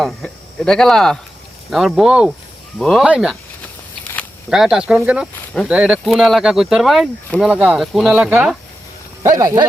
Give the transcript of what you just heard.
এটা খেলা। আমার বউ। বউ। হাই না, গায়ে টাচ করেন কেন? এটা কোন এলাকা কইতার ভাই? কোন এলাকা? এটা কোন এলাকা? এই ভাই। কোন।